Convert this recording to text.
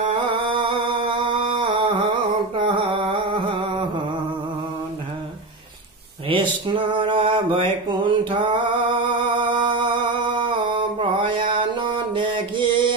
কৃষ্ণৰ বৈকুণ্ঠ প্ৰয়াণ দেখি।